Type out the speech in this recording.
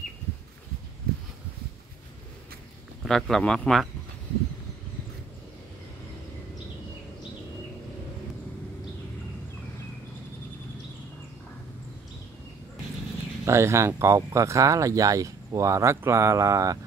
Rất là mát mát. Đây hàng cột khá là dày và rất là.